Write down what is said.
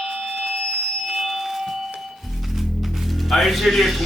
알제리의.